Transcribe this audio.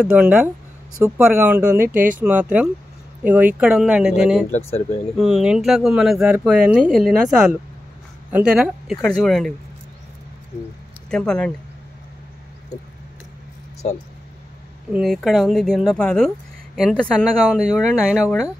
దొండ సూపర్గా ఉంటుంది టేస్ట్ మాత్రం. ఇగో ఇక్కడ ఉందండి దీని ఇంట్లోకి సరిపోయాయి, ఇంట్లోకి మనకు సరిపోయన్ని వెళ్ళినా చాలు, అంతేనా? ఇక్కడ చూడండి, తెంపాలండి చాలు. ఇక్కడ ఉంది దొండపాదు, ఎంత సన్నగా ఉంది చూడండి, అయినా కూడా.